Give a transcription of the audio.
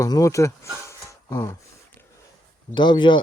Гнути. Дав я.